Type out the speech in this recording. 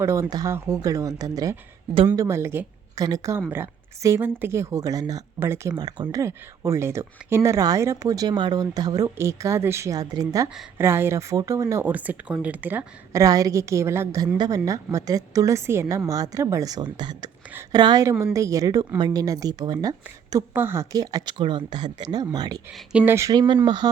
ಪಡುವಂತಹ ಹೂಗಳು ಅಂತಂದರೆ ದುಂಡು ಮಲ್ಲಿಗೆ, ಕನಕಾಂಬರ, ಸೇವಂತಿಗೆ ಹೂಗಳನ್ನು ಬಳಕೆ ಮಾಡಿಕೊಂಡ್ರೆ ಒಳ್ಳೆಯದು. ಇನ್ನು ರಾಯರ ಪೂಜೆ ಮಾಡುವಂತಹವರು ಏಕಾದಶಿ ಆದ್ದರಿಂದ ರಾಯರ ಫೋಟೋವನ್ನು ಒರೆಸಿಟ್ಕೊಂಡಿರ್ತೀರ. ರಾಯರಿಗೆ ಕೇವಲ ಗಂಧವನ್ನು ಮತ್ತು ತುಳಸಿಯನ್ನು ಮಾತ್ರ ಬಳಸುವಂತಹದ್ದು. ರಾಯರ ಮುಂದೆ 2 ಮಣ್ಣಿನ ದೀಪವನ್ನು ತುಪ್ಪ ಹಾಕಿ ಹಚ್ಕೊಳ್ಳುವಂತಹದ್ದನ್ನು ಮಾಡಿ. ಇನ್ನು ಶ್ರೀಮನ್ ಮಹಾ.